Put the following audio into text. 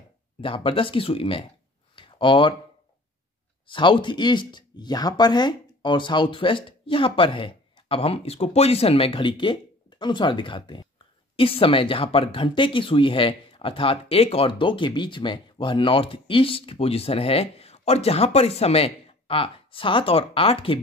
जहां पर 10 की सुई में, और साउथ ईस्ट यहां पर है और साउथ वेस्ट यहां पर है। अब हम इसको पोजीशन में घड़ी के अनुसार दिखाते हैं। इस समय जहां पर घंटे की सुई है अर्थात 1 और 2 के बीच में, वह नॉर्थ ईस्ट की पोजीशन है, और जहां पर इस समय 7 और 8 के